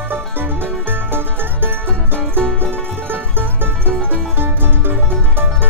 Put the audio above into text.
(no speech)